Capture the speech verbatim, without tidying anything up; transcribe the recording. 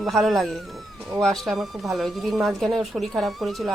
ভালো লাগে, ও আসলে আমার খুব ভালো লাগে। দুদিন মাঝখানে ওর শরীর খারাপ করেছিল।